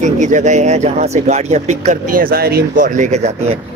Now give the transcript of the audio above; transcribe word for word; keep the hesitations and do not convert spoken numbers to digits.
की जगह है जहाँ से गाड़ियाँ पिक करती हैं ज़ायरीन को और लेके जाती हैं।